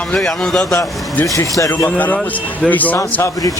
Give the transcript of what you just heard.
Yanında da Dışişleri Bakanımız İhsan Sabri.